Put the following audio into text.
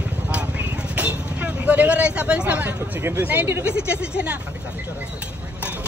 Liver rice chicken 90 rupees ఇచ్చేసి ఇచ్చిన.